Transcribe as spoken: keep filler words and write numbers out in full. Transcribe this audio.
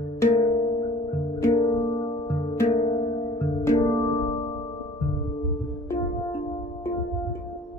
(no speech)